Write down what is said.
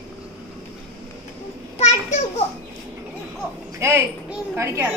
ஏய் கடிக்காத.